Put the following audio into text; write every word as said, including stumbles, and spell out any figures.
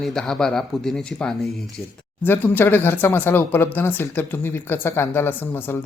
आणि दहा बारा पुदिन्याची पाने घ्यायची आहेत. जर तुमच्याकडे घरचा मसाला उपलब्ध नसेल तर तुम्ही विकतचा कांदा लसूण मसाला.